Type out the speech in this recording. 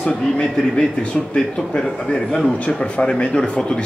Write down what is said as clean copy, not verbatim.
Di mettere i vetri sul tetto per avere la luce per fare meglio le foto di